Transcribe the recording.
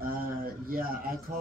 Yeah, I call.